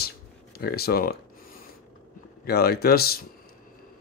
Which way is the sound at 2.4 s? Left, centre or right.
Left.